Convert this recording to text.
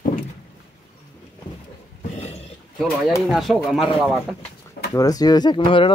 Solo ahí hay una soga, amarra la vaca. Por eso yo decía que mejor era.